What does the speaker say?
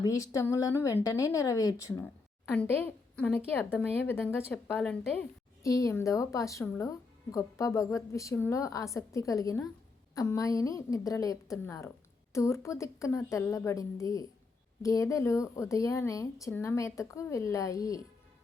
అభీష్టములను వెంటనే నెరవేర్చును. అంటే మనకి అర్థమయ్యే విధంగా చెప్పాలంటే ఈ 8వ పాశ్రంలో గొప్ప భగవద్ విషయంలో ఆసక్తి కలిగిన అమ్మాయిని నిద్రలేపుతున్నారు. తూర్పు దిక్కున తెల్లబడింది. గేదెలు ఉదయాన్నే చిన్న మేతకు వెళ్ళాయి.